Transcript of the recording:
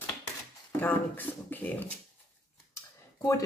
Gar nichts, okay. Gut.